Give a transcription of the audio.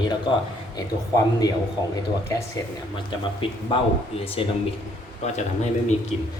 แล้วก็ไอตัวความเหนียวของไอตัว gasket เนี่ยมันจะมาปิดเบ้าเซรามิกก็จะทำให้ไม่มีกลิ่น